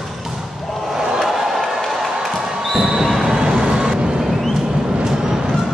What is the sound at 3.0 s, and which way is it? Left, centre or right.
Vehicle, centre.